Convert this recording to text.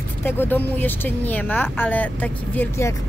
Tego domu jeszcze nie ma, ale taki wielki jak